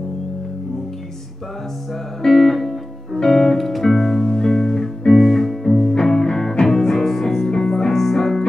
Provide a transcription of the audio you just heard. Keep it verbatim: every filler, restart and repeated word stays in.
O que se passa? Só se passa.